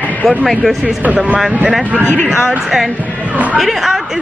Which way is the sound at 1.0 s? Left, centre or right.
Right.